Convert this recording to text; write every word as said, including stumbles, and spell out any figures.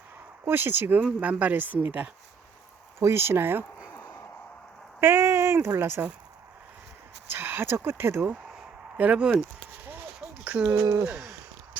꽃이 지금 만발했습니다. 보이시나요? 뺑 돌라서 저저 끝에도 여러분 그.